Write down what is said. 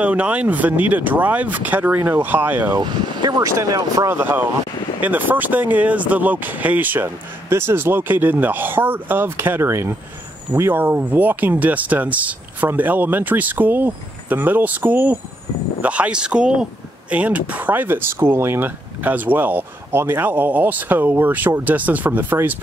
109 Veneta Drive, Kettering, Ohio. Here we're standing out in front of the home, and the first thing is the location. This is located in the heart of Kettering. We are walking distance from the elementary school, the middle school, the high school, and private schooling as well. On the out, also, we're a short distance from the Fraze.